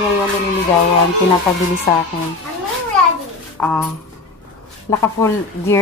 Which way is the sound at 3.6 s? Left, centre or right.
Centre.